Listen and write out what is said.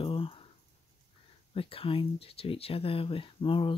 We're kind to each other, we're moral.